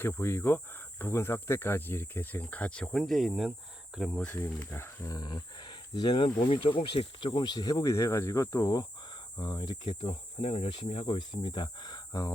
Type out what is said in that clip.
이렇게 보이고 묵은 싹대까지 이렇게 지금 같이 혼재 있는 그런 모습입니다. 이제는 몸이 조금씩 조금씩 회복이 돼 가지고 또 이렇게 또 산행을 열심히 하고 있습니다.